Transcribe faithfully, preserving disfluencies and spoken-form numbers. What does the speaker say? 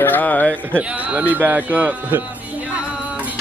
All right, let me back up.